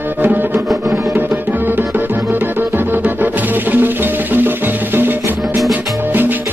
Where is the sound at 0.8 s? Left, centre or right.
Right.